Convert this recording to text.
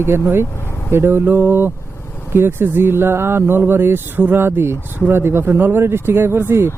নই, এটা হলো কি রাখছে জেলা নলবাড়ি সুরাদি, বাপরে নলবাড়ি ডিস্ট্রিক্টে পড়ছি।